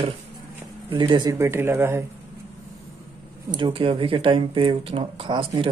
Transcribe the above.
Lead acid battery लगा है, जो कि अभी के टाइम पे उतना खास नहीं।